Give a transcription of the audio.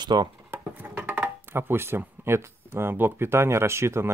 Что, допустим, этот блок питания рассчитан на